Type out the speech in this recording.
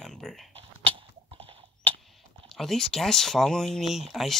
Remember. Are these ghasts following me? I